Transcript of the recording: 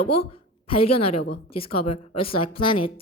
발견하려고. discover Earth-like planet.